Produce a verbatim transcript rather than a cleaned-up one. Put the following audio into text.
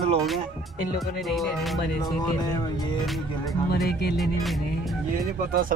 लोग हैं। इन लोगों ने नहीं लेने मरे से केले। लोगों ने ये नहीं केले खाने। मरे केले नहीं लेने। ये नहीं पता।